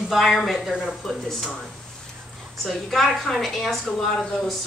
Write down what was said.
Environment they're going to put this on. So you got to kind of ask a lot of those.